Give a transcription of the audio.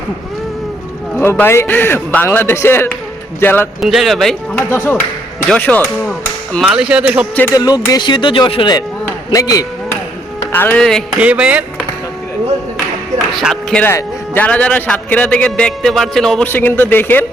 ও ভাই, বাংলাদেশের জেলা কোন জায়গায় ভাই? আমার যশোর। যশোর। মালয়েশিয়াতে সবচেয়ে লোক বেশি তো যশোরের নাকি? আর হে ভাইয়ের সাতক্ষীরায়। যারা যারা সাতক্ষীরা থেকে দেখতে পারছেন অবশ্যই কিন্তু দেখেন।